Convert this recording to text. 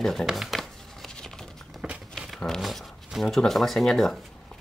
Được này các bác. Đó. Nói chung là các bác sẽ nhét được.